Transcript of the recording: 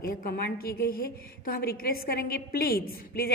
यह कमांड की गई है, तो हम रिक्वेस्ट करेंगे प्लीज, प्लीज।